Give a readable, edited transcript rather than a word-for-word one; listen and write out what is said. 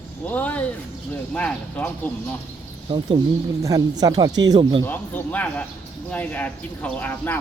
โอ้ยเลิกมาก2 ทุ่มเนาะ 2 ทุ่มทันสัตว์ฮอด4 ทุ่มพุ่น 2 ทุ่มมากอะเมื่อยก็อาจกินข้าวอาบน้ำ